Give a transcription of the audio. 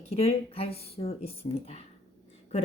길을 갈 수 있습니다.